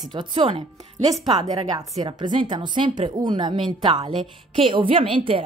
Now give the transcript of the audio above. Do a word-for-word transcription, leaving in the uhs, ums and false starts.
Situazione. Le spade, ragazzi, rappresentano sempre un mentale che ovviamente